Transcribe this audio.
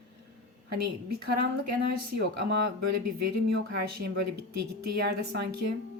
Hani bir karanlık enerjisi yok ama böyle bir verim yok. Her şeyin böyle bittiği gittiği yerde sanki.